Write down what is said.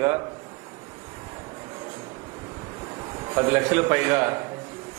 10 లక్షల పైగా.